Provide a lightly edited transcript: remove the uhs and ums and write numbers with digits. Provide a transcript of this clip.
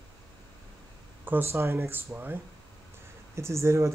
Cosine xy. It is derivative.